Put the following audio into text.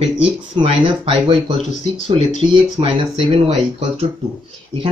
X minus 5y equal to 6 হলে 3x minus 7y equal to 2। এখানে।